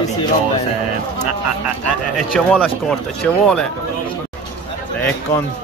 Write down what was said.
Meravigliose. E ci vuole scorta, ci vuole. E con